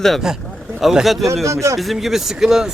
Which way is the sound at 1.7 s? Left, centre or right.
Centre.